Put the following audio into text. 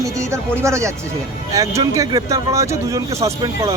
তার পরিবারও যাচ্ছে সেখানে। একজনকে গ্রেপ্তার করা হয়েছে, দুজনকে সাসপেন্ড করা।